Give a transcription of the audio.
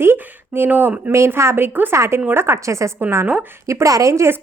నేను main fabric satin కూడా cut చేసేసుకున్నాను. ఇప్పుడు అరేంజ్.